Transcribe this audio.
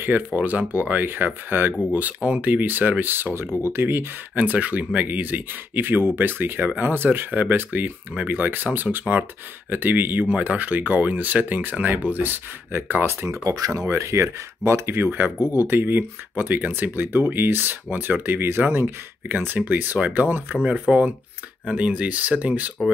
Here, for example, I have Google's own TV service, so the Google TV, and it's actually mega easy. If you basically have another, basically maybe like Samsung Smart TV, you might actually go in the settings, enable this casting option over here. But if you have Google TV, what we can simply do is, once your TV is running, we can simply swipe down from your phone, and in these settings over